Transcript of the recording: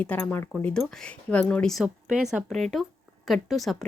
ಈ ಥರ ಮಾಡ್ಕೊಂಡಿದ್ದು. ಇವಾಗ ನೋಡಿ, ಸೊಪ್ಪೆ ಸಪ್ರೇಟು, ಕಟ್ಟು ಸಪ್ರೇಟ್.